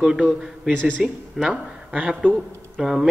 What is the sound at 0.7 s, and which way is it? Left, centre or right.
Speech, centre.